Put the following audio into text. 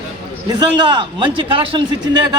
నిజంగా మంచి కలెక్షన్స్ ఇచ్చిందే.